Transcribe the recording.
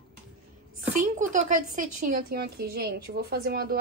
5 toucas de cetim eu tenho aqui, gente. Eu vou fazer uma